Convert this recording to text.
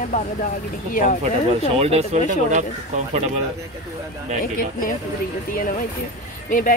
බර දාගෙන ගියාට. කම්ෆර්ටබල් ෂෝල්ඩර්ස් වලට ගොඩක් කම්ෆර්ටබල් බෑග් එකක්. ඒකෙත් මේ හොඳට ඉඩ තියෙනවා. ඉතින් මේ.